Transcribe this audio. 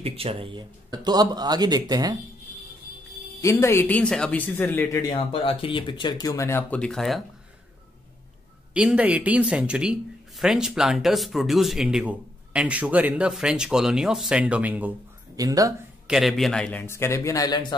Picture है ये। तो अब आगे देखते हैं। इन the 18 अब इसी से रिलेटेड यहां पर आखिर ये पिक्चर क्यों मैंने आपको दिखाया। In the 18th century French planters produced indigo and sugar in the French colony of Saint Domingo in the Caribbean islands. Caribbean islands.